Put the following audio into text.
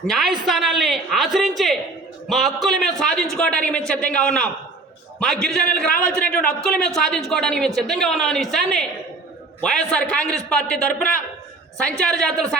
న్యాయస్థానాల్ని ఆశ్రయించి మా హక్కులు మేము సాధించుకోవడానికి మేము సిద్ధంగా ఉన్నాం. మా గిరిజనులకు రావాల్సినటువంటి హక్కులు మేము సాధించుకోవడానికి మేము సిద్ధంగా ఉన్నాం అనే విషయాన్ని వైఎస్ఆర్ కాంగ్రెస్ పార్టీ తరఫున సంచార జాతుల.